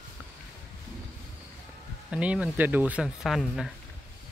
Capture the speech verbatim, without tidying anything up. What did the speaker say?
อันนี้มันจะดูสั้นๆนะ